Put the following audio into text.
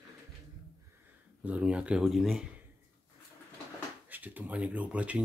Vzadu nějaké hodiny. Ještě tu má někdo oblečení.